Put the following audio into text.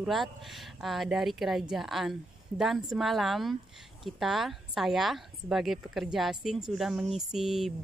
Surat dari kerajaan. Dan semalam saya sebagai pekerja asing sudah mengisi.